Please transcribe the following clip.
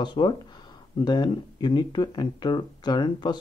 Password. Then you need to enter current password.